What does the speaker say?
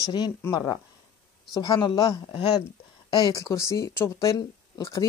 20 مرة. سبحان الله، هاد آية الكرسي تبطل القديد.